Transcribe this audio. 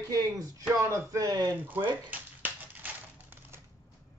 Kings, Jonathan Quick.